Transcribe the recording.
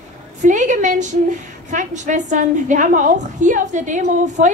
Pflegemenschen, Krankenschwestern, wir haben auch hier auf der Demo Feuer.